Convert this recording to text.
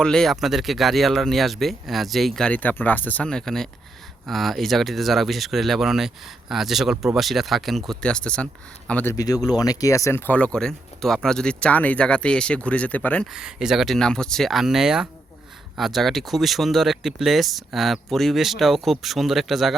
বললেই আপনাদেরকে গাড়িওয়ালা নিয়ে আসবে, যেই গাড়িতে আপনারা আসতে চান। এখানে এই জায়গাটিতে যারা বিশেষ করে লেবাননে যে সকল প্রবাসীরা থাকেন, ঘুরতে আসতে চান, আমাদের ভিডিওগুলো অনেকেই আছেন ফলো করেন। তো আপনারা যদি চান এই জায়গাতে এসে ঘুরে যেতে পারেন। এই জায়গাটির নাম হচ্ছে আন্নেয়া। আর জায়গাটি খুবই সুন্দর একটি প্লেস, পরিবেশটাও খুব সুন্দর একটা জায়গা।